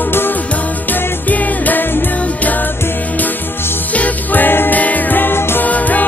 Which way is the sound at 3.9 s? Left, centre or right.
Left.